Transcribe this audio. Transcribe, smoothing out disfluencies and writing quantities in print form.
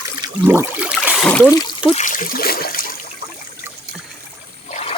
Don't put.